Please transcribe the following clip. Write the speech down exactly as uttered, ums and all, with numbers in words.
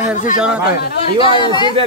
Ejercicio ahora. Iba a decir.